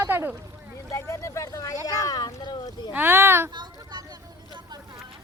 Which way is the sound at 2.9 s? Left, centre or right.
Right.